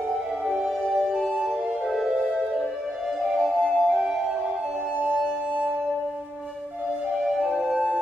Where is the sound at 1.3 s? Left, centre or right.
Centre.